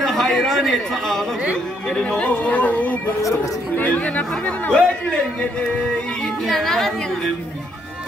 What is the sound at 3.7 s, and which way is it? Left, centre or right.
Speech, left.